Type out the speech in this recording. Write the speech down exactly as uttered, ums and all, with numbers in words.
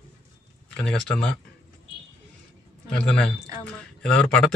கொஞ்சம் கஷ்டம்தான். தானே? ஆமாம். ஏதாவது ஒரு படத்தை.